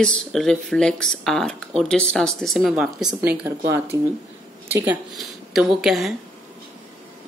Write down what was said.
Reflex arc. और जिस रास्ते से मैं वापस अपने घर को आती हूँ, ठीक है, तो वो क्या है?